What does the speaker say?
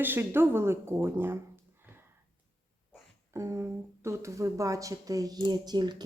Пишуть до Великодня. Тут ви бачите, є тільки.